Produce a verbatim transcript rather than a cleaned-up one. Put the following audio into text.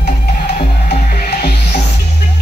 (no speech)